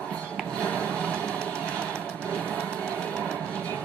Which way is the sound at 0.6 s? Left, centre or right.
Centre.